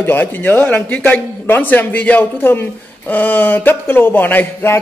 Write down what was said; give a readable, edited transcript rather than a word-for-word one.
Dõi thì nhớ đăng ký kênh đón xem video chú Thơm cấp cái lô bò này ra.